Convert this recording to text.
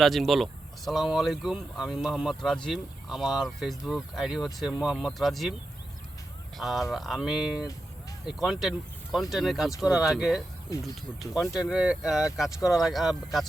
রাজিম, বলো। আসসালামু আলাইকুম, আমি মোহাম্মদ রাজিম। আমার ফেসবুক আইডি হচ্ছে মোহাম্মদ রাজিম। আর আমি এই কন্টেন্টে কাজ করার আগে দ্রুত করতে হবে। কন্টেন্টে কাজ করার আগে কাজ।